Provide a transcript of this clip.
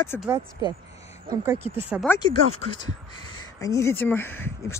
20-25. Там какие-то собаки гавкают. Они, видимо, им